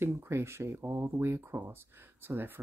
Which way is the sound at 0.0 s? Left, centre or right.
Right.